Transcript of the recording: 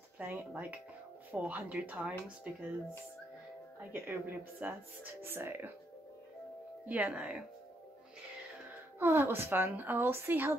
Playing it like 400 times because I get overly obsessed. So, yeah, no. Oh, that was fun. I'll see how